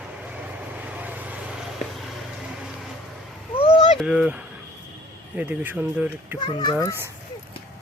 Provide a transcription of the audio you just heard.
এদিকে সুন্দর একটি ফুল গাছ।